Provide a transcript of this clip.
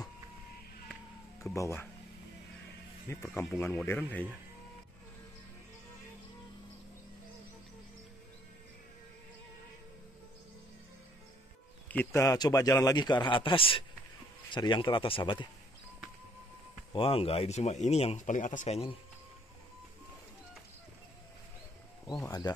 Ke bawah. Ini perkampungan modern kayaknya. Kita coba jalan lagi ke arah atas. Cari yang teratas sahabat ya. Wah enggak, ini cuma ini yang paling atas kayaknya nih. Oh ada.